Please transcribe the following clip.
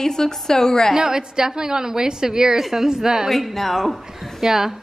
Face looks so red. No, it's definitely gotten way severe since then. Wait, no. Yeah.